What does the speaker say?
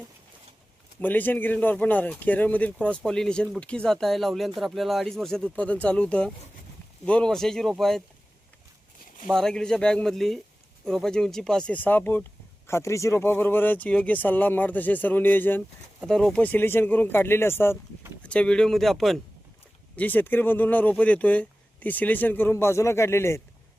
Malaysian green dwarf नारळ, केरळमधील cross pollination बुटकी जात आहे. लावल्यानंतर आपल्याला 2.5 वर्षात उत्पादन चालू होतं. 2 वर्षाची रोपं आहेत. 12 किलोच्या बॅगमधली रोपाची उंची 5 ते 6 फूट. खात्रीशी रोपाबरोबरच योग्य सल्ला, मार्गदर्शन, सर्व नियोजन. आता रोपं सिलेक्शन करून काढलेले असतात. आजच्या व्हिडिओमध्ये आपण जी शेतकरी बंधूंना रोपं देतोय ती सिलेक्शन करून बाजूला काढलेली आहेत.